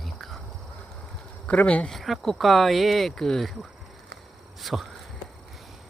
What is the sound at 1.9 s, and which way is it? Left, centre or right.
Speech, centre.